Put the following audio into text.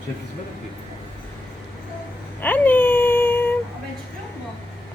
Şey kesmedim ki. Annem. Ben çıkıyor mu?